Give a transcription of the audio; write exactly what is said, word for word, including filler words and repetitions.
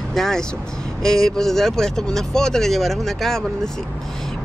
Nada de eso. Eh, pues entonces podías tomar una foto, que llevaras una cámara, no sé.